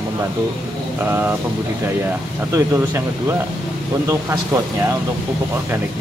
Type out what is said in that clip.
Membantu pembudidaya. Satu itu, terus yang kedua untuk kasgotnya, untuk pupuk organiknya.